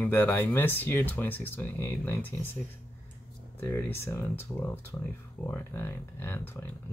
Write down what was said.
That I miss here, 26, 28, 19, 6, 37, 12, 24, 9, and 29.